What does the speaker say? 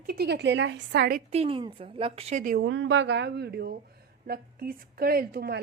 किती घेतलेला आहे? 3.5 इंच. लक्ष देऊन बघा व्हिडिओ, नक्कीच कळेल तुम्हाला.